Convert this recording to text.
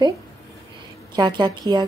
पे क्या क्या किया।